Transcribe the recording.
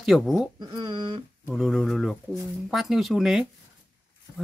Ya, Bu. Heeh. Lho lho lho lho, kuat nyusune.